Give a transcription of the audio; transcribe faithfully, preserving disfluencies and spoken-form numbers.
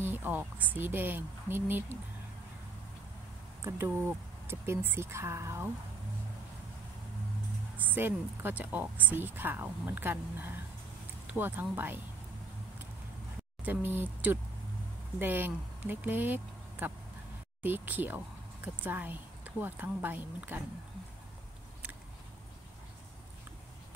มีออกสีแดงนิดๆกระดูกจะเป็นสีขาว เส้นก็จะออกสีขาวเหมือนกันนะคะ ทั่วทั้งใบ จะมีจุด แดงเล็กๆกับ สีเขียวกระจายทั่วทั้งใบเหมือนกัน